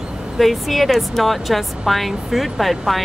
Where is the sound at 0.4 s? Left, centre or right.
Centre.